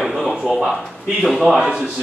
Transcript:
很多种说法。第一种说法就是。